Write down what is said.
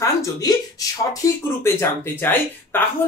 যদি সঠিক রূপে জানতে চাই তাহলে।